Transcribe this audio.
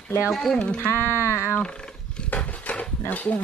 แล้วกุ้งทาเอา แล้วกุ้ง